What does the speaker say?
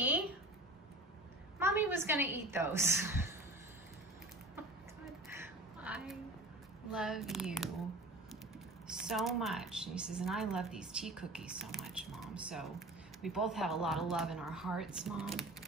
Mommy was gonna eat those. God, I love you so much. And he says, and I love these tea cookies so much, Mom. So we both have a lot of love in our hearts, Mom.